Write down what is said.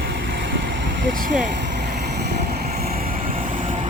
The check.